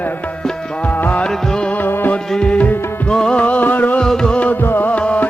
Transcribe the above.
একবার যদি করো গো।